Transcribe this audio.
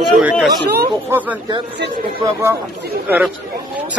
Pour France 24, on peut avoir.